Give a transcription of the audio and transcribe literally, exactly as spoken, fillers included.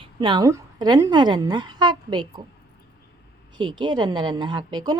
ನಾವು ರನ್ನರನ್ನು ಹಾಕಬೇಕು. ಹೀಗೆ ರನ್ನರನ್ನು ಹಾಕಬೇಕು.